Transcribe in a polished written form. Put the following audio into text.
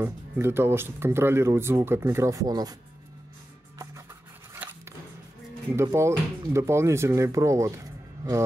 Для того, чтобы контролировать звук от микрофонов. Дополнительный провод.